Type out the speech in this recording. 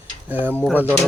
Mobile ধরার।